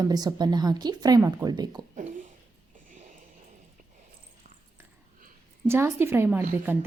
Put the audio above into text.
ಕೊತ್ತಂಬರಿ ಸೊಪ್ಪನ್ನು ಹಾಕಿ ಫ್ರೈ ಮಾಡ್ಕೊಳ್ಬೇಕು. ಜಾಸ್ತಿ ಫ್ರೈ ಮಾಡಬೇಕಂತ.